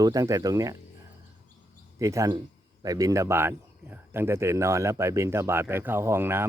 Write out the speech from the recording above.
รู้ตั้งแต่ตรงเนี้ย ที่ท่านไปบิณฑบาต ตั้งแต่ตื่นนอนแล้วไปบิณฑบาตไปเข้าห้องน้ำ